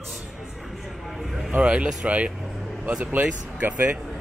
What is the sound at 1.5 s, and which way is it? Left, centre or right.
Speech, right.